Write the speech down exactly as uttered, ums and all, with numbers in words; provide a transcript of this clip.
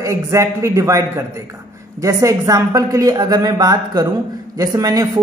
Exactly divide कर देगा। जैसे एग्जाम्पल के लिए अगर मैं बात करूं, जैसे मैंने।